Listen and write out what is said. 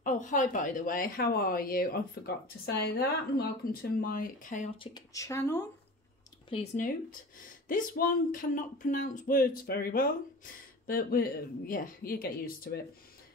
Oh, hi, by the way, how are you? I forgot to say that, and welcome to my chaotic channel. Please note, this one cannot pronounce words very well, but yeah, you get used to it.